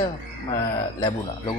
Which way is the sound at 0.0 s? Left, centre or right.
Centre.